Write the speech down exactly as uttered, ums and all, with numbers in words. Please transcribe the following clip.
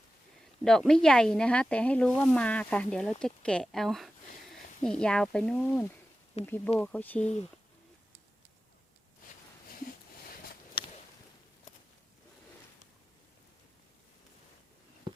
ดอกไม่ใหญ่นะคะ แต่ให้รู้ว่ามาค่ะ เดี๋ยวเราจะแกะเอา นี่ยาวไปนู่น คุณพี่โบเขาชี้อยู่